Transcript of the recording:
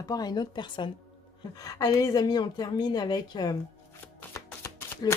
Rapport à une autre personne. Allez les amis, on termine avec le